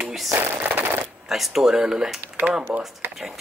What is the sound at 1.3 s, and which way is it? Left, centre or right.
Speech, centre.